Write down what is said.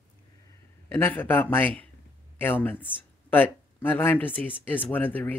Enough about my ailments, but my Lyme disease is one of the reasons.